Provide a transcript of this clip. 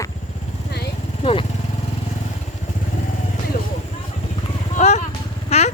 ไหน นู่นน่ะ ไม่รู้ เออฮะ